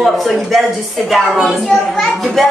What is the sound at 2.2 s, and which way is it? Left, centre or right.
Speech, centre.